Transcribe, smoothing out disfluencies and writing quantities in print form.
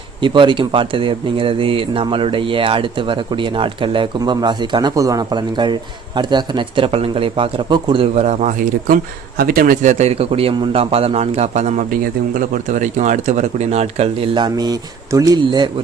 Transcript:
இப்போ வரைக்கும் பார்த்தது அப்படிங்கிறது நம்மளுடைய அடுத்து வரக்கூடிய நாட்களில் கும்பம் ராசிக்கான பொதுவான பலன்கள். அடுத்ததாக நட்சத்திர பலன்களை பார்க்குறப்போ கூடுதல் விவரமாக இருக்கும். அவிட்டம் நட்சத்திரத்தில் இருக்கக்கூடிய 3ஆம் பாதம் 4ஆம் பாதம் அப்படிங்கிறது உங்களை பொறுத்த வரைக்கும் அடுத்து வரக்கூடிய நாட்கள் எல்லாமே தொழிலில் ஒரு